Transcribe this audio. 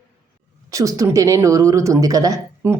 చూస్తుంటేనే నోరూరుతుంది కదా.